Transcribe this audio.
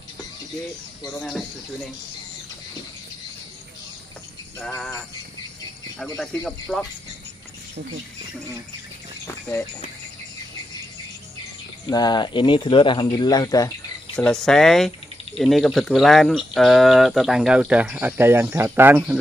Iki kurang enak jujune. Nah, aku tadi ngeplok. Oke. Nah, ini dulur, alhamdulillah udah selesai. Ini kebetulan tetangga udah ada yang datang.